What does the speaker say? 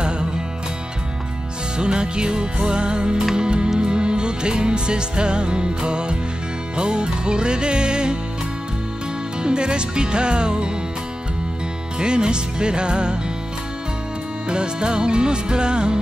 Son aquiu quan lo temps s'estanca au correder der espitau, en esperar las daunas blancas.